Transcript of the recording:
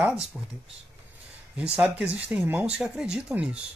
Por Deus. A gente sabe que existem irmãos que acreditam nisso.